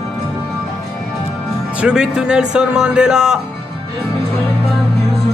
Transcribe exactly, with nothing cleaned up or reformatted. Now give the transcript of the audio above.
Tribute to Nelson Mandela.